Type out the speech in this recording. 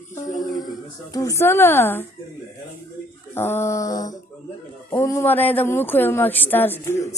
Dursana. Aa, 10 numaraya da bunu koyalım arkadaşlar.